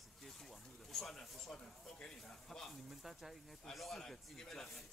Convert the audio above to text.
接触网络的不算了，不算了，都给你了，好不好？你们大家应该对四个字叫。